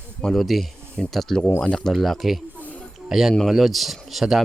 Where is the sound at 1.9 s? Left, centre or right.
Centre.